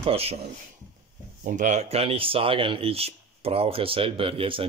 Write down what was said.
Schön. Und da kann ich sagen, ich brauche selber jetzt ein